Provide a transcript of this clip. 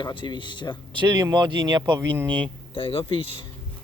Oczywiście. Czyli młodzi nie powinni tego pić.